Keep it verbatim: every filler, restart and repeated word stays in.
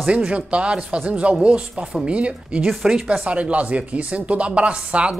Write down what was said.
Fazendo jantares, fazendo os almoços para a família e de frente para essa área de lazer aqui, sendo todo abraçado.